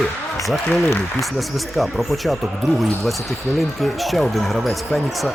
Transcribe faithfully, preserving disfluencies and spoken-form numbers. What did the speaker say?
За хвилину після свистка про початок другої двадцятихвилинки ще один гравець Фенікса.